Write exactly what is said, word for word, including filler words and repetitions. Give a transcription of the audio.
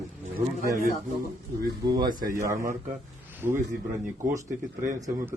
Грудня відбу- відбулася ярмарка, були зібрані кошти підприємцями.